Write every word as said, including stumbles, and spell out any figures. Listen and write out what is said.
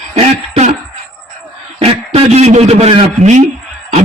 একটা একটা যদি বলতে পারেন আপনি।